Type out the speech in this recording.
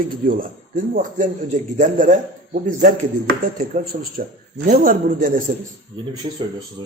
Gidiyorlar. Dedim vaktinden önce gidenlere bu bir zerk edildiğinde tekrar çalışacak. Ne var bunu deneseniz? Yeni bir şey söylüyorsunuz.